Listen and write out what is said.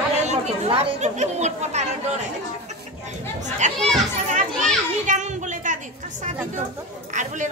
মোর Potter ডরে। এখন কাঁচা দিন, নি যামুন বলে তাদি, কাঁচা দিত। আর বলে।